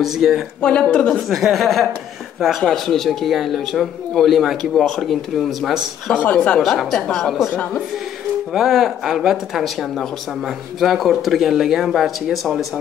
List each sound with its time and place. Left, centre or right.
0.0 s speech: centre
0.6 s a woman's voice: centre
1.3 s speech: centre
6.1 s a woman's voice: centre
6.6 s speech: centre
8.5 s speech: centre